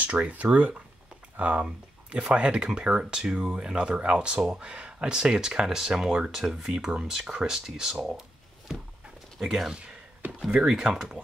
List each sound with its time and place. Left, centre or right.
0.0 s speech: right
1.6 s speech: right
8.7 s a sound: centre
9.4 s speech: centre
10.8 s speech: centre